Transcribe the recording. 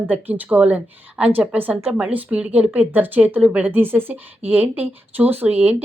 దక్కించుకోవాలని అని చెప్పేసి అంటే మళ్ళీ స్పీడ్కి వెళ్ళిపోయి ఇద్దరు చేతులు విడదీసేసి ఏంటి చూసు ఏంటి.